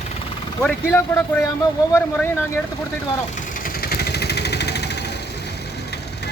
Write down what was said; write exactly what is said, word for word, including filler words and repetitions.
ஒரு கிலோ கூட குறையாமல் ஒவ்வொரு முறையும் நாங்கள் எடுத்து கொடுத்துட்டு வரோம்.